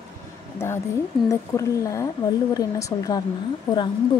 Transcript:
அதாவது இந்த குறளில் வள்ளுவர் என்ன சொல்கிறாருன்னா, ஒரு அம்பு.